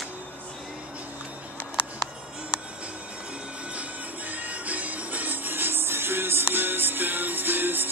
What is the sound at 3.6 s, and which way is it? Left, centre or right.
Music, right.